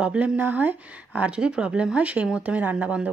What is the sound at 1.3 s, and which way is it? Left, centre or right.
Speech, right.